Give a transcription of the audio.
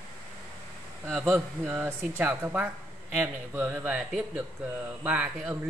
Vâng, xin chào các bác. Em lại vừa mới về tiếp được ba cái âm.